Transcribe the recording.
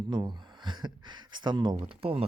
Ну, стан новий. Повна.